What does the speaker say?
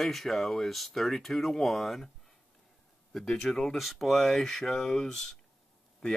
Ratio is 32 to 1. The digital display shows the